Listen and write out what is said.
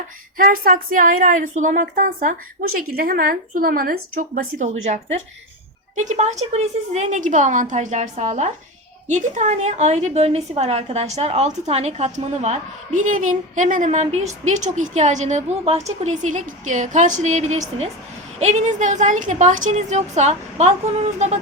Her saksıyı ayrı ayrı sulamaktansa bu şekilde hemen sulamanız çok basit olacaktır. Peki bahçe kulesi size ne gibi avantajlar sağlar? 7 tane ayrı bölmesi var arkadaşlar. 6 tane katmanı var. Bir evin hemen hemen birçok ihtiyacını bu bahçe kulesiyle karşılayabilirsiniz. Evinizde özellikle bahçeniz yoksa balkonunuzda.